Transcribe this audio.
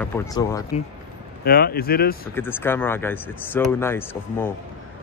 Airport so hard. Ja, ihr seht es. Look at this camera, guys. It's so nice of Mo.